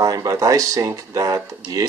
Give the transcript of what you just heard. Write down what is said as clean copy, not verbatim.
But I think that the